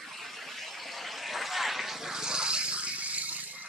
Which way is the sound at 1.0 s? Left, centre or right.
Centre.